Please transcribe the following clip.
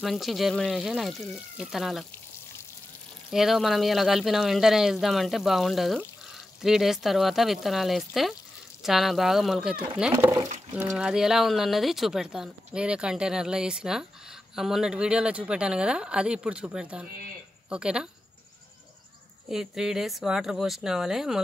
మంచి జర్మినేషన్ అవుతుంది విత్తనాలకు. ఏదో మనం ఇలా కలిపినాం వెంటనే వేద్దామంటే బాగుండదు. 3 డేస్ తర్వాత విత్తనాలు వేస్తే చాలా బాగా మొలకెత్తుతున్నాయి. అది ఎలా ఉందన్నది చూపెడతాను. వేరే కంటైనర్లో వేసిన మొన్నటి వీడియోలో చూపెట్టాను కదా, అది ఇప్పుడు చూపెడతాను, ఓకేనా. ఈ 3 డేస్ వాటర్ పోసిన వాళ్ళే.